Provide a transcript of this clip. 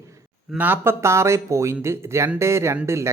46.22.